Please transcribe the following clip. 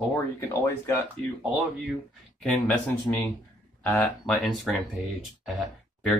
Or you can always all of you can message me at my Instagram page at